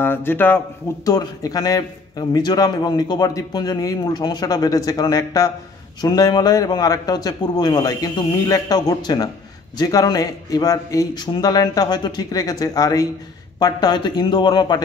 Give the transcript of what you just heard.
যেটা উত্তর এখানে মিজোরাম এবং নিকোবর দ্বীপপুঞ্জ নিয়েই মূল সমস্যাটা বেড়েছে, কারণ একটা সুন্দা হিমালয়ের এবং আরেকটা হচ্ছে পূর্ব হিমালয়, কিন্তু মিল একটাও ঘটছে না, যে কারণে এবার এই সুন্দাল্যান্ডটা হয়তো ঠিক রেখেছে আর এই পার্টটা হয়তো ইন্দো বার্মা পার্টে।